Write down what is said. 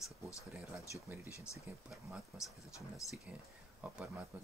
का कोर्स करें, राजयोग मेडिटेशन सीखें, परमात्मा से कैसे जुड़ना सीखें और परमात्मा।